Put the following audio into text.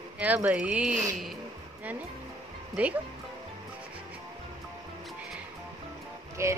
या भाई जाने देखो।